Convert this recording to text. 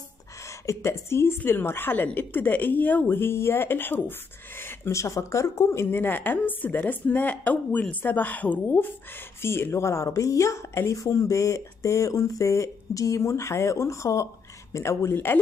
التأسيس للمرحلة الابتدائية وهي الحروف. مش هفكركم إننا أمس درسنا أول 7 حروف في اللغة العربية: ألف باء تاء ثاء جيم حاء خاء. من أول الألف.